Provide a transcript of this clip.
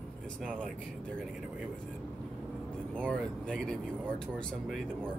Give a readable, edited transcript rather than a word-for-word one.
It's not like they're going to get away with it. The more negative you are towards somebody, the more